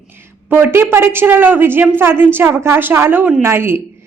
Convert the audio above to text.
పోటీ పరీక్షలలో విజయం సాధించే అవకాశాలు ఉన్నాయి.